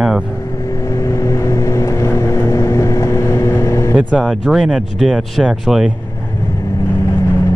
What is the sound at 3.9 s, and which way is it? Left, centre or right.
Speech, centre.